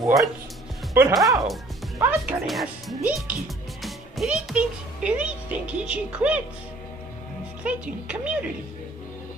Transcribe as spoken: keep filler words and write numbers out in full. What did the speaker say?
What? But how? Boss kinda sneaky. And he thinks, and he think he she quits. Splitting community.